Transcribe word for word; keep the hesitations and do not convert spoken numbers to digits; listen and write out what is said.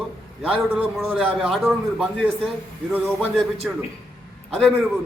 యాదగిరిగుట్టలో మూడు వందల యాభై ఆటోలను మీరు బంద్ చేస్తే ఈరోజు ఓపెన్ చేయించిండు. అదే మీరు.